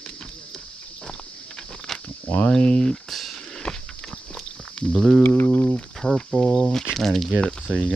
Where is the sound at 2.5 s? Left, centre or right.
Left.